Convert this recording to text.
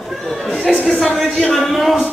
Tu sais ce que ça veut dire, un monstre?